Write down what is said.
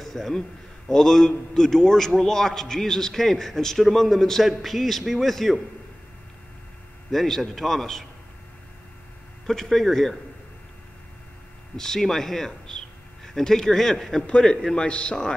Them. Although the doors were locked, Jesus came and stood among them and said, "Peace be with you." Then he said to Thomas, "Put your finger here and see my hands, and take your hand and put it in my side.